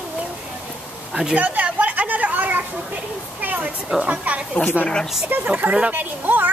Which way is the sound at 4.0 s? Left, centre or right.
Right.